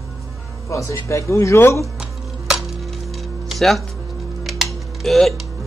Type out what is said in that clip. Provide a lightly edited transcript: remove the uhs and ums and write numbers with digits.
Pronto, vocês peguem um jogo, certo?